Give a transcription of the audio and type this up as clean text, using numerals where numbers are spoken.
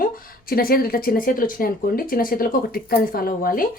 చిన్న చేతులు ఇట్లా చిన్న చేతులు వచ్చినాయి అనుకోండి, చిన్న చేతులకు ఒక ట్రిక్ అనేది ఫాలో అవ్వాలి.